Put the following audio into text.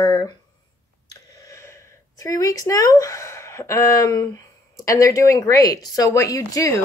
3 weeks now, and they're doing great. So what you do